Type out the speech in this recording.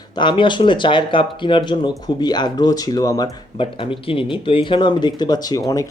তা আমি আসলে চায়ের কাপ কেনার জন্য খুবই আগ্রহ ছিল আমার, বাট আমি কিনিনি। তো এইখানেও আমি দেখতে পাচ্ছি অনেক।